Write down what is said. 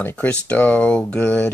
Cristo, good.